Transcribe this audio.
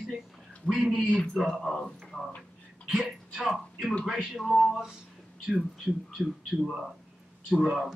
We need get tough immigration laws to